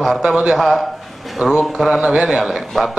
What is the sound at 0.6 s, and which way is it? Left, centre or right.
A man's voice, centre.